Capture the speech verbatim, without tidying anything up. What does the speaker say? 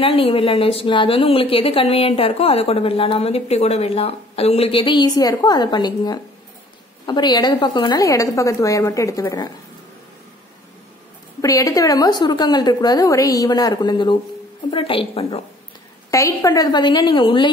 நீங்கள் விடலாம்னு வச்சுக்கலாம். அது வந்து உங்களுக்கு எது கன்வீனியண்ட்டாக இருக்கோ அதை கூட விடலாம். நம்ம வந்து இப்படி கூட விடலாம். அது உங்களுக்கு எது ஈஸியாக இருக்கோ அதை பண்ணிக்கோங்க. அப்புறம் இடது பக்கங்கனால இடது பக்கத்து ஒயர் மட்டும் எடுத்து விடுறேன். இப்படி எடுத்து விடும்போது சுருக்கங்கள் இருக்கக்கூடாது, ஒரே ஈவனாக இருக்கணும் இந்த லூப். அப்புறம் டைட் பண்ணுறோம். டைட் பண்ணுறது பார்த்தீங்கன்னா நீங்கள் உள்ளே